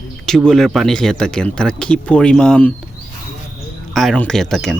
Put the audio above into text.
টিউবওয়েলের পানি খেয়ে থাকেন, তারা কি পরিমাণ আয়রন খেয়ে থাকেন।